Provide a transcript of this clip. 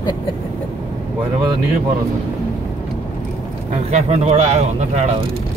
भैरवा त निकै पर छ, हामी काठमाडौँबाट आएको भन्दा टाढा हो नि।